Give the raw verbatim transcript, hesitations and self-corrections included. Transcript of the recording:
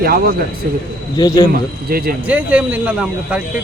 ಯಾವಾಗ ಸಿಗುತ್ತೆ? J J M. J J J J M ಇನ್ನು ನಮ್ಗೆ ತರ್ಟಿ.